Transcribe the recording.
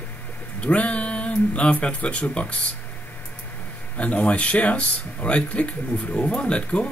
Now I've got VirtualBox. And on my shares, right click, move it over, let go.